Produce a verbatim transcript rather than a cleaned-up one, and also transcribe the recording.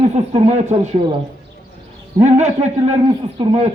Susturmaya çalışıyorlar. Milletvekillerini susturmaya.